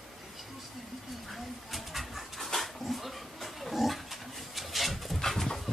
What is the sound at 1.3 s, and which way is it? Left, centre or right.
Dog, centre.